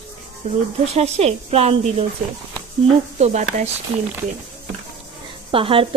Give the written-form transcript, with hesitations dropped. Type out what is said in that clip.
রুদ্ধশ্বাসে প্রাণ দিল যে মুক্ত বাতাস কিনতে। পাহাড়।